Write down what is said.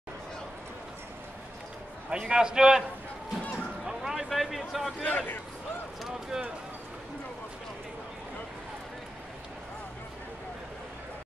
How you guys doing? All right, baby, it's all good. It's all good.